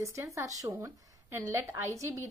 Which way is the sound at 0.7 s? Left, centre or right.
Right.